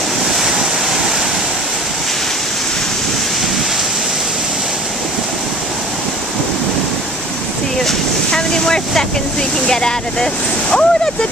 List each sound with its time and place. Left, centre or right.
0.4 s waves: centre
7.8 s vehicle: centre
9.7 s speech: centre